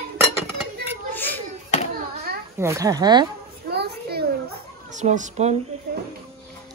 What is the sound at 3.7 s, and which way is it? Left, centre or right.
Children playing, right.